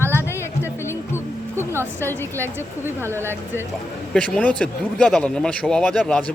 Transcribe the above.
আলাদাই একটা ফিলিং, খুব খুব নস্টালজিক লাগছে, খুবই ভালো লাগছে। বেশ মনে হচ্ছে দুর্গা দালান, মানে শোভাবাজার।